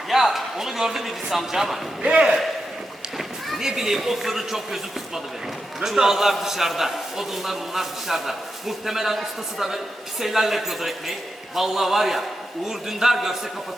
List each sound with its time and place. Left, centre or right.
0.1 s a man's voice: centre
2.0 s a man's voice: right
3.2 s a man's voice: centre